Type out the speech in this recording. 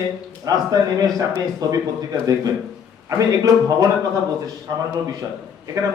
রাস্তায় নেমে এসে আপনি এই ছবি পত্রিকা দেখবেন। আমি এগুলো ভবনের কথা বলছি, সামান্য বিষয়। এখানে।